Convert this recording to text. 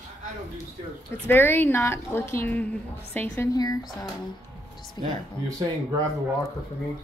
It's very not looking safe in here, so just be careful. You're saying grab the walker for me?